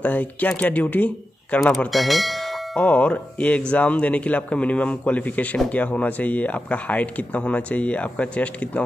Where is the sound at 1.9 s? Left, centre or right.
Centre.